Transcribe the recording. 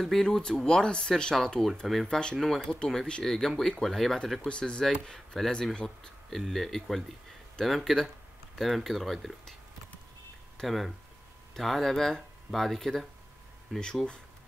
ال payloads ورا ال search على طول، فما ينفعش ان هو يحطه وما فيش جنبه equal، هيبعت ال request إزاي؟ فلازم يحط ال equal دي. تمام كده؟ تمام كده لغاية دلوقتي. تمام. تعالى بقى بعد كده نشوف.